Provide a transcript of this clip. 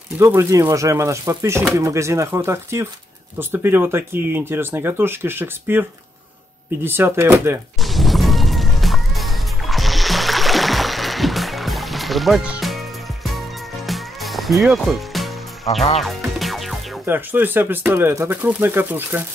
Добрый день, уважаемые наши подписчики. В магазин Охота Актив поступили вот такие интересные катушки Шекспир 50 FD. Рыбачишь? Клюет хоть? Ага. Так, что из себя представляет? Это крупная катушка.